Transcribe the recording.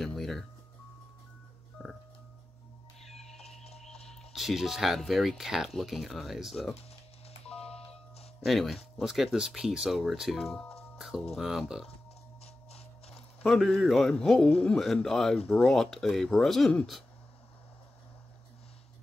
Gym leader. She just had very cat-looking eyes, though. Anyway, let's get this piece over to Kalamba. Honey, I'm home and I brought a present.